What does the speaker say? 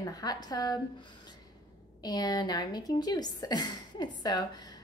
In the hot tub, and now I'm making juice. So.